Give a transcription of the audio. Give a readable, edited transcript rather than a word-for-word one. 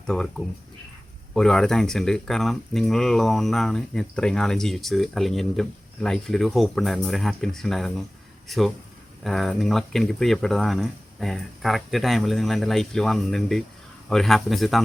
വർക്കും ഒരുപാട് thanks ഉണ്ട്. കാരണം നിങ്ങളുള്ളതുകൊണ്ടാണ് ഞാൻ ഇത്രയും കാലം ജീവിച്ചത്. അല്ലെങ്കിൽ എന്റെ ലൈഫിലൊരു ഹോപ്പ് ഉണ്ടായിരുന്നു, ഒരു ഹാപ്പിനെസ് ഉണ്ടായിരുന്നു. സോ നിങ്ങളൊക്കെ എനിക്ക് പ്രിയപ്പെട്ടതാണ്. കറക്റ്റ് ടൈമിൽ നിങ്ങൾ എന്റെ ലൈഫിൽ വന്നിട്ടുണ്ട്, ഒരു ഹാപ്പിനെസ്.